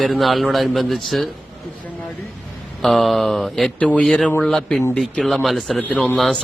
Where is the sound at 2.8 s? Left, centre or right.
Centre.